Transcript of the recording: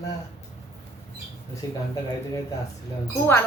না, সেই গানটা গাইতে গাইতে আসছিলাম। খুব।